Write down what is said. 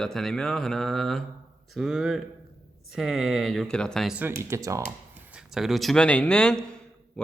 나타내면 하나, 둘, 셋 이렇게 나타낼 수 있겠죠. 자, 그리고 주변에 있는.